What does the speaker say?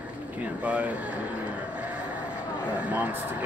Can't buy it in here. That monster.